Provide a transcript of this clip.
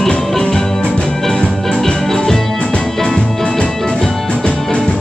(no speech)